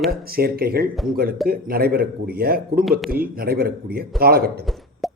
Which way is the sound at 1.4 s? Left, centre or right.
Right.